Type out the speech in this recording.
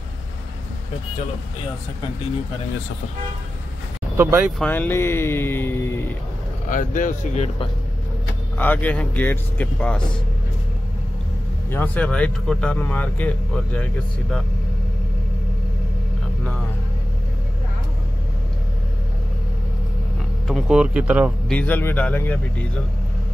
फिर चलो यहाँ से कंटिन्यू करेंगे सफ़र। तो भाई फाइनली आधे उसी गेट पर आ गए हैं, गेट्स के पास। यहाँ से राइट को टर्न मार के और जाएंगे सीधा अपना तुमकोर की तरफ। डीजल भी डालेंगे अभी, डीजल।